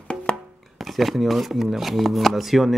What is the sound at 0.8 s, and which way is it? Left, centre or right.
Speech, centre.